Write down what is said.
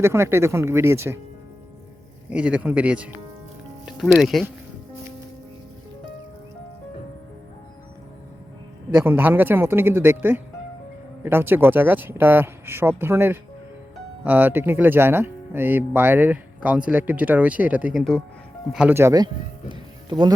দেখুন একটাই দেখুন বেরিয়েছে, এই যে দেখুন বেরিয়েছে, তুলে দেখেই দেখুন ধান গাছের মতনই কিন্তু দেখতে। এটা হচ্ছে গচা গাছ, এটা সব ধরনের টেকনিক্যালে যায় না, এই বাইরের কাউন্সিল অ্যাক্টিভ যেটা রয়েছে এটাতেই কিন্তু ভালো যাবে। তো বন্ধু।